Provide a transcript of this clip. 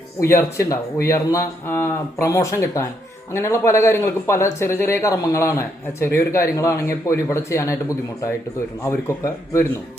ഉയർച്ച ഉണ്ടാവും, ഉയർന്ന പ്രൊമോഷൻ കിട്ടാൻ, അങ്ങനെയുള്ള പല കാര്യങ്ങൾക്കും പല ചെറിയ ചെറിയ കർമ്മങ്ങളാണ്. ചെറിയൊരു കാര്യങ്ങളാണെങ്കിൽ പോലും ഇവിടെ ചെയ്യാനായിട്ട് ബുദ്ധിമുട്ടായിട്ട് വരുന്നു, അവർക്കൊക്കെ വരുന്നു.